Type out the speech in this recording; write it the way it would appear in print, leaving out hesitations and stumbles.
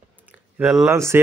இதெல்லாம்.